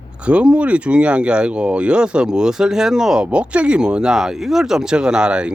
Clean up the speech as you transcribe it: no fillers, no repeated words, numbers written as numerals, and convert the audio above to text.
건물이 중요한 게 아니고 여기서 무엇을 해놓, 목적이 뭐냐, 이걸 좀 적어놔라.